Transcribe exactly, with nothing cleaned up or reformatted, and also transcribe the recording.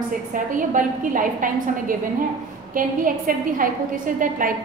Six है। तो ये बल्ब की लाइफ टाइम्स हमें गिवन है। Can we accept the hypothesis that life